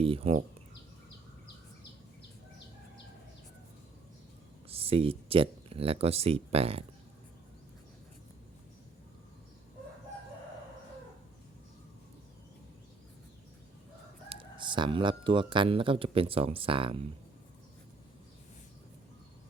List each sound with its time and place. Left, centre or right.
0.0 s speech: right
4.7 s speech: right
14.3 s speech: right